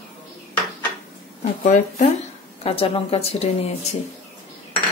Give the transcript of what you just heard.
আর কয়েকটা কাঁচা লঙ্কা ছেটে নিয়েছি।